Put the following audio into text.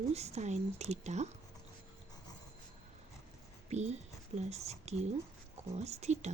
Sine theta, P plus Q cos theta.